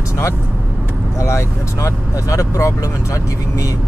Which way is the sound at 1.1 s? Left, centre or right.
Left.